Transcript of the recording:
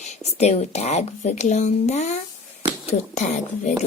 Z tyłu tak wygląda. Tu tak wygląda.